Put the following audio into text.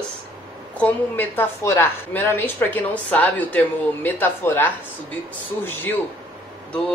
Como metaforar? Primeiramente, para quem não sabe, o termo metaforar surgiu do